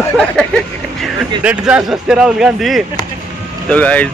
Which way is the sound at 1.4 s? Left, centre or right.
Centre.